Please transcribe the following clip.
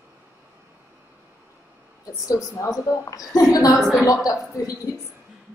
It still smells a bit, even though it's been locked up for 30 years.